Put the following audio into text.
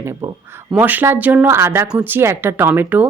নেব। মশলার জন্য আদা কুচি, একটা টমেটো।